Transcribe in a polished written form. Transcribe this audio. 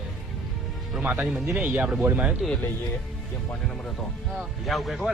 પેલું માતાજી મંદિર ને એ આપણે બોર્ડમાં આવ્યું હતું, એટલે એ એમ કોન્ટેક્ટ નંબર હતો. હા. બીજા કઈ ખબર.